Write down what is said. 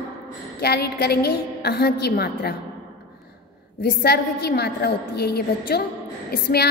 क्या रीड करेंगे? अह की मात्रा, विसर्ग की मात्रा होती है ये बच्चों। इसमें।